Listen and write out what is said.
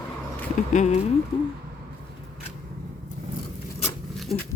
อื้อหือ